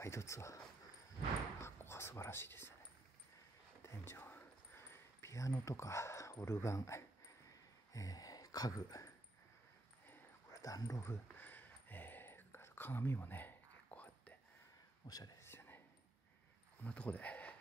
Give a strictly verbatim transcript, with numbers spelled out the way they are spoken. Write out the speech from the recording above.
ガイドツアー。ここは素晴らしいですよね。天井、ピアノとかオルガン、えー、家具、これダンロフ、えー、鏡もね結構あっておしゃれですよね。こんなとこで。